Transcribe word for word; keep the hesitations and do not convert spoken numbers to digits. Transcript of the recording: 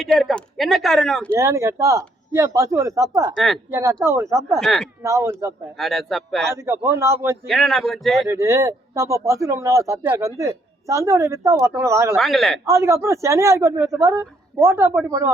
இருக்கான். என்ன காரணம்? ஏன்னு கேட்டா என் பசு ஒரு சப்ப, ஆ. எங்க அக்கா ஒரு சப்ப, ஆ. நான் ஒரு சப்ப. அட சப்ப. அதுக்கப்புறம் ஞாபகம் வந்துச்சு. என்ன ஞாபகம் வந்துச்சு? அடடே, நம்ம பசு ரொம்ப நாளா சப்பையா வந்து சந்தையோட வித்தா ஒருத்தவங்க வாங்கல. வாங்கல. அதுக்கப்புறம் சனியாய் கொண்டு வித்த பாரு, போட்டா போட்டி போடுவாங்க.